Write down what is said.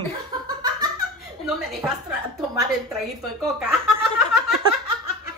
No me dejas tomar el traguito de coca.